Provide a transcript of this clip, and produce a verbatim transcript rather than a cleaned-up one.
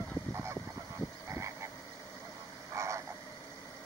(no speech)